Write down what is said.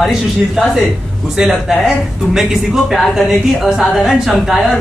सुशीलता से। उसे लगता है तुम में किसी को प्यार करने की असाधारण क्षमता है और।